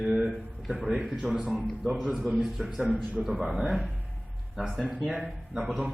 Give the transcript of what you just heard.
te projekty, czy one są dobrze, zgodnie z przepisami przygotowane. Następnie na początku